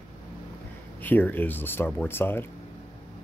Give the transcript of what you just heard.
Here is the starboard side.